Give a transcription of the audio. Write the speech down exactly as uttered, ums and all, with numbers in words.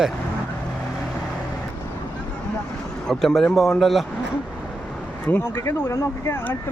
ഒറ്റം വരെയും പോകണ്ടല്ലോ. നോക്കിക്കേ, ദൂരം നോക്കിക്കേ. അങ്ങോട്ട്.